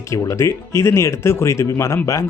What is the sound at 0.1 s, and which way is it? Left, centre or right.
Speech, left.